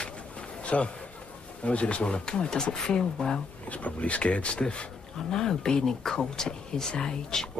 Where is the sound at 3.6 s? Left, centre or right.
Left.